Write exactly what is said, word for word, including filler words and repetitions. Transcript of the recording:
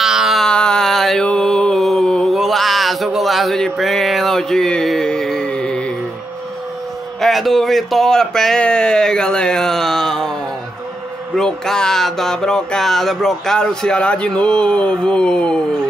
Golaço, golaço de pênalti. É do Vitória, pega, Leão. Brocada, brocada, brocaram o Ceará de novo.